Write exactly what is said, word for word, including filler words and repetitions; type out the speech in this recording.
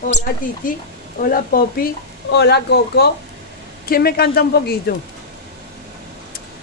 Hola Titi, hola Poppy, hola Coco. ¿Quién me canta un poquito?